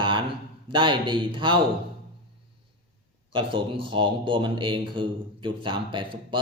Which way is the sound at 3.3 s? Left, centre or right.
Centre.